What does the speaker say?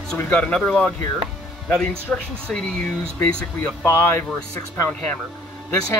So we've got another log here. Now the instructions say to use basically a 5 or a 6 pound hammer. This